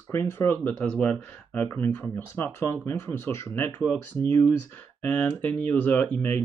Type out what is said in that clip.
Screen first, but as well coming from your smartphone, coming from social networks, news, and any other email.